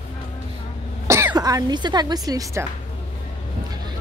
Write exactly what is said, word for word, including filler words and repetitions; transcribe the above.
আর নিচে থাকবে স্লিভসটা।